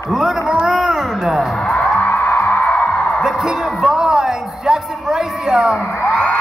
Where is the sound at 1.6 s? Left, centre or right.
Left.